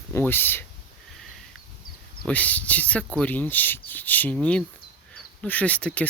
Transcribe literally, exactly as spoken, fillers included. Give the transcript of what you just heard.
Ось. Ось чи це корінчики, чи ні. Ну, щось таке.